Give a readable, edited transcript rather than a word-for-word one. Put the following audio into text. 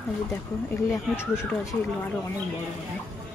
এই যে দেখো, এগুলো এখন ছোটো ছোটো আছে, এগুলো আরো অনেক বড় হবে।